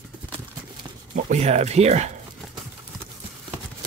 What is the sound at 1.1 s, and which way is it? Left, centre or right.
Speech, right.